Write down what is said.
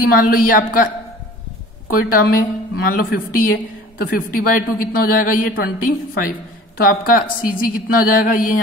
मान लो ये आपका कोई टर्म है, मान लो 50 है, तो 50/2 कितना हो जाएगा ये 25, तो आपका CG कितना हो जाएगा ये।